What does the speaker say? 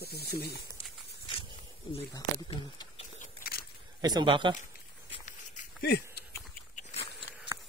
May baka dito. Ay, isang baka. Eh.